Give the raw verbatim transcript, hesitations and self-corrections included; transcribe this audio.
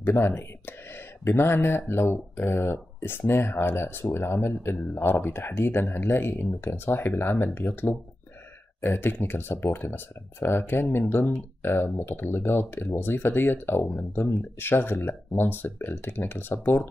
بمعنى إيه؟ بمعنى لو آه، قسناه على سوق العمل العربي تحديدا، هنلاقي انه كان صاحب العمل بيطلب technical support مثلا، فكان من ضمن آه، متطلبات الوظيفة ديت أو من ضمن شغل منصب ال technical support.